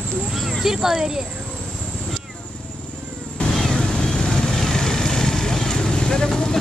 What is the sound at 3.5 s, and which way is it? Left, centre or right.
Vehicle, centre.